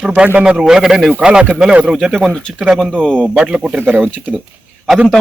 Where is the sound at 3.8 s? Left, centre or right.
Right.